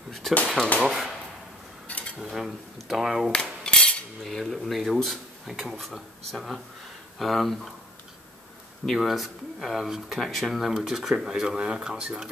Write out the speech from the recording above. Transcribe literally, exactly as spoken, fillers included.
We've took the cover off, um, the dial and the little needles, they come off the centre. Um, new earth um, connection, then we've just crimped those on there. I can't see that.